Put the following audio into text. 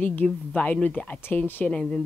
Give Vino the attention, and then.